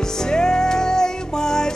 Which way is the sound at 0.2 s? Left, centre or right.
Centre.